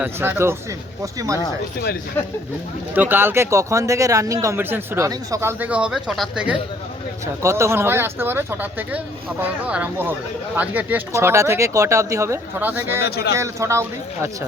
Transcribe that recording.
আচ্ছা, তো পশ্চিম মালিশায়। তো কালকে কখন থেকে রানিং কম্পিটিশন শুরু হবে? রানিং সকাল থেকে হবে, 6টার থেকে। আচ্ছা, কতক্ষণ হবে? সবাই আসতে পারে, 6টার থেকে আপাতত আরম্ভ হবে। আজকে টেস্ট করা 6টা থেকে কটা অবধি হবে? 6টা থেকে বিকেল 6টা অবধি। আচ্ছা।